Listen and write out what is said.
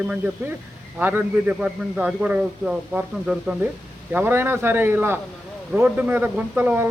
చేయమని చెప్పి R&B department అది కూడా కోరటం జరుగుతుంది. ఎవరైనా సరే ఇలా రోడ్డు మీద గుంతల వల్ల.